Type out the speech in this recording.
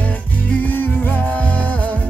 You run.